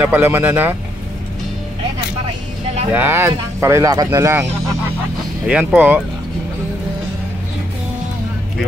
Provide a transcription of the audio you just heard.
Napalaman na na. Ayan na, para ilalakad. Yan, para ilakad na lang. Ayan po.